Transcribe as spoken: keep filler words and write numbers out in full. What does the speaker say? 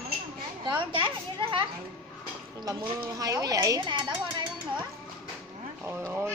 Trời ơi, trái này như đó hả? Bà mua hay quá vậy. Nè, đã qua đây không nữa. Ôi ôi.